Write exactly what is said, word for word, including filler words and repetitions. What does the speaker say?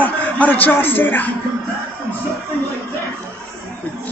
Out of John Cena.